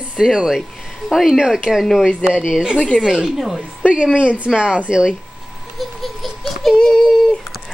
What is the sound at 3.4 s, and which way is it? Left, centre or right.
Speech, centre.